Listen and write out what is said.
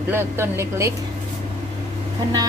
เลิกต้นเล็กๆ คะน้า